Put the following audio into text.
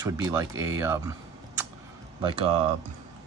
Would be like a